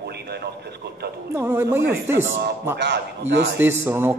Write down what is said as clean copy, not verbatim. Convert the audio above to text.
Mulino ai nostri ascoltatori. No, ma io stesso non ho